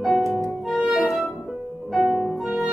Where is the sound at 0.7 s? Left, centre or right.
Centre.